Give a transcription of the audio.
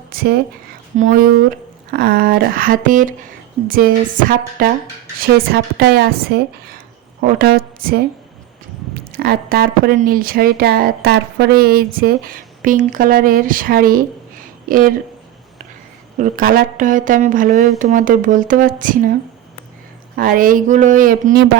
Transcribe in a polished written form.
হচ্ছে ময়ূর আর হাতির যে ছাপটা, সেই ছাপটাই আছে, ওটা হচ্ছে। আর তারপরে নীল শাড়িটা, তারপরে এই যে পিঙ্ক কালারের শাড়ি, এর কালারটা হয়তো আমি ভালোভাবে তোমাদের বলতে পারছি না। আর এইগুলো এমনি।